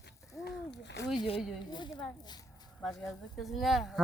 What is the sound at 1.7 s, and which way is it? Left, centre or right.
Speech, left.